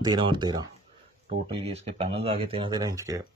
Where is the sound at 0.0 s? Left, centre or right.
Centre.